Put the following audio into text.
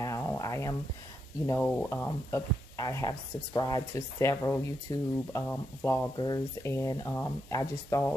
I am, you know, I have subscribed to several YouTube vloggers, and I just thought.